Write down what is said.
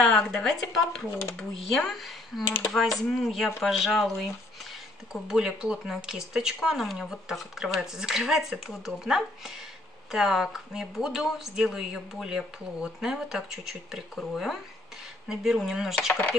Так, давайте попробуем. Возьму я, пожалуй, такую более плотную кисточку. Она у меня вот так открывается, закрывается, это удобно. Так, я сделаю ее более плотной, вот так чуть-чуть прикрою. Наберу немножечко.